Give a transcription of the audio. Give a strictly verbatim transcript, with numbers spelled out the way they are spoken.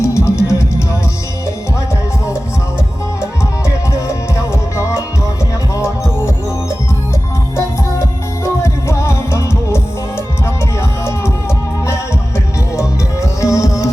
บางเดินนอนหัวใจโศกเศร้า คิดถึงเจ้าตอนกอดเมียกอดลูก และซึ้งด้วยความพังผูกทั้งเมียกับลูกและยังเป็นห่วงเธอ